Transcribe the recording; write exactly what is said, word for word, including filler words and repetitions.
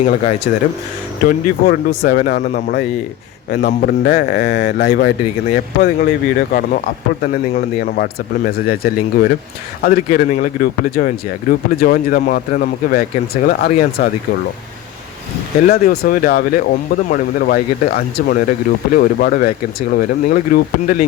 നിങ്ങൾക്ക് അയച്ചു തരും. Twenty four into seven ആണ് നമ്മളെ ഈ നമ്പറിന്റെ ലൈവായിട്ടിരിക്കുന്നത്. എപ്പോൾ നിങ്ങൾ ഈ വീഡിയോ കാണുന്നോ അപ്പോൾ തന്നെ നിങ്ങൾ എന്ത് ചെയ്യണം? വാട്സപ്പിൽ മെസ്സേജ് അയച്ചാൽ ലിങ്ക് വരും. അതിൽ കയറി നിങ്ങൾ ഗ്രൂപ്പിൽ ജോയിൻ ചെയ്യുക. ഗ്രൂപ്പിൽ ജോയിൻ ചെയ്താൽ മാത്രമേ നമുക്ക് വേക്കൻസികൾ അറിയാൻ സാധിക്കുകയുള്ളൂ. എല്ലാ ദിവസവും രാവിലെ ഒമ്പത് മണി മുതൽ വൈകിട്ട് അഞ്ച് മണി വരെ ഗ്രൂപ്പിൽ ഒരുപാട് വേക്കൻസികൾ വരും. നിങ്ങൾ ഗ്രൂപ്പിന്റെ ലിങ്ക്.